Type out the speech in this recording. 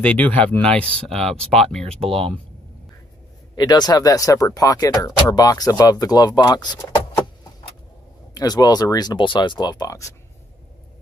They do have nice spot mirrors below them. It does have that separate pocket or box above the glove box, as well as a reasonable sized glove box.